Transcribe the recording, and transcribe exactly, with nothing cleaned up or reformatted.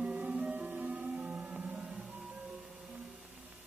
(no speech)